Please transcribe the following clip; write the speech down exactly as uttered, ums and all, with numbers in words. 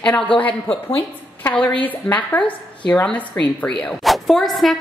And I'll go ahead and put points, calories, macros here on the screen for you. For snack